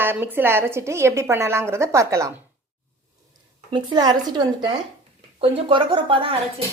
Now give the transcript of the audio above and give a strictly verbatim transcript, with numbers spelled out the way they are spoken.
மிக்சியில் அரைச்சிட்டு எப்படி பண்ணலாங்கிறத பார்க்கலாம். மிக்சியில் அரைச்சிட்டு வந்துட்டேன். கொஞ்சம் கொர கொரப்பாக தான் அரைச்சிருக்கேன்.